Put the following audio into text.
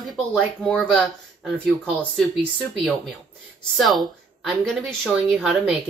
People like more of a, I don't know if you would call it soupy oatmeal. So I'm going to be showing you how to make